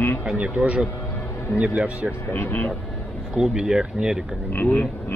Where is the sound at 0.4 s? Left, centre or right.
Centre.